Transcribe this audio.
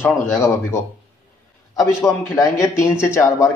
हो जाएगा पपी को। अब इसको हम खिलाएंगे 3 से 4 बार।